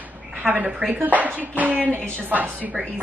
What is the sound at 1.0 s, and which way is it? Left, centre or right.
A woman's voice, right.